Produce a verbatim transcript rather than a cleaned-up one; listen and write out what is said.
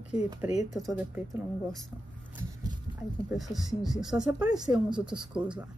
Que preta, toda preta, não gosto não. Aí eu comprei essa cinzinha, só se aparecer umas outras cores lá.